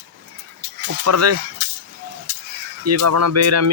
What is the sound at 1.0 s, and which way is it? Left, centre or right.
Speech, right.